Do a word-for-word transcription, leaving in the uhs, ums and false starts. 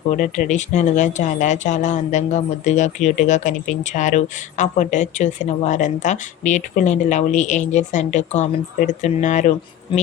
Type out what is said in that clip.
కూడా ట్రెడిషనల్గా చాలా చాలా అందంగా, ముద్దుగా, క్యూట్గా కనిపించారు. ఆ ఫొటోస్ చూసిన వారంతా beautiful and lovely angels అంటూ కామెంట్స్ పెడుతున్నారు.